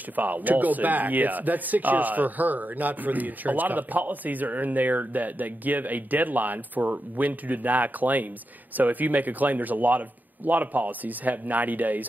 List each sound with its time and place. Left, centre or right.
0.1 s speech: right